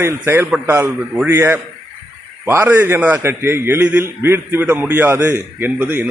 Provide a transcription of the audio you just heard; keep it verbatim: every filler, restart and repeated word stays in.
செயல்பட்டால் ஒழிய பாரதிய ஜனதா கட்சியை எளிதில் வீழ்த்திவிட முடியாது என்பது.